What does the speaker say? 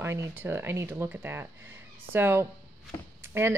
I need to look at that. So, and